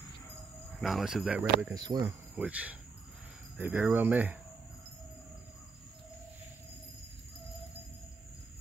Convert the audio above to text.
Not unless if that rabbit can swim, which they very well may.